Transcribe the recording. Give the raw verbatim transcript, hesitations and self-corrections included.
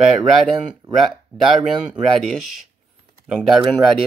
Raden, Ra, Darren Raddysh. Donc Darren Raddysh.